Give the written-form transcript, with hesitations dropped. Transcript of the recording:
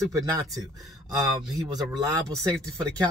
Stupid not to. He was a reliable safety for the Cowboys.